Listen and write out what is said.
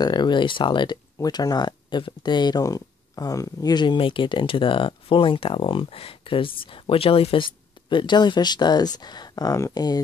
That are really solid, which are not, if they don't usually make it into the full-length album, because what Jellyfish does is